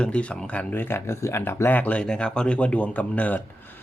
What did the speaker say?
ที่สำคัญด้วยกันก็คืออันดับแรกเลยนะครับก็เรียกว่าดวงกำเนิด